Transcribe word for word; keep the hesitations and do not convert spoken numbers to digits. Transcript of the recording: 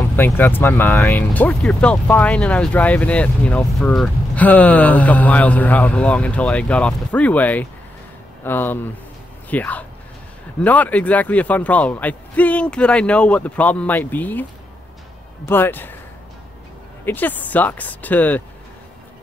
Think that's my mind. Fourth gear felt fine, and I was driving it, you know, for you know, a couple miles or however long until I got off the freeway. Um, yeah. Not exactly a fun problem. I think that I know what the problem might be, but it just sucks to